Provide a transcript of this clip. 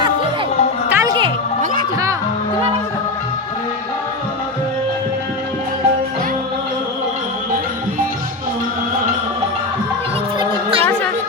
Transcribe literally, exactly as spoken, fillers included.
কালকে। হ্যাঁ, তুমি ভালো আছো তো? আচ্ছা।